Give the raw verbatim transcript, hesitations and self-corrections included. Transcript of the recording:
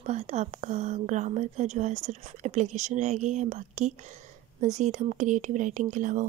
बाद आपका ग्रामर का जो है सिर्फ एप्लीकेशन रह गई है, बाकी मज़ीद हम क्रिएटिव राइटिंग के अलावा।